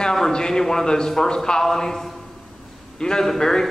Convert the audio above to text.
Virginia, one of those first colonies? You know, the very